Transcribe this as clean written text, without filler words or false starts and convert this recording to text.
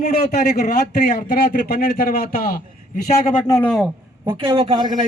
3వ తారీఖు రాత్రి అర్ధరాత్రి 12 తర్వాత విశాఖపట్నంలో ఒకే ఒక ఆర్గనైజేషన్.